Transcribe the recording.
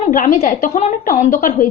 গ্রামে যায় তখন অনেকটা অন্ধকার হয়ে।